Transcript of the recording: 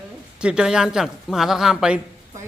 ถีบจักรยานจากมหาสารคามไป ไป